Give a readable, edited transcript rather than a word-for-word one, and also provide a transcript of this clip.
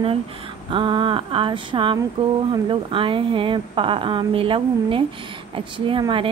आज शाम को हम लोग आए हैं मेला घूमने। एक्चुअली हमारे।